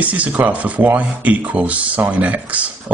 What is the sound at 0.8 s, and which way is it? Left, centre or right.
Speech, right.